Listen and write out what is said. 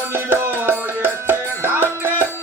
রয়েছে ঘাটে।